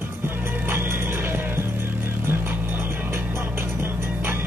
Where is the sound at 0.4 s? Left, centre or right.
Right.